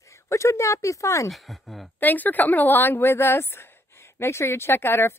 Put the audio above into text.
which would not be fun. Thanks for coming along with us. Make sure you check out our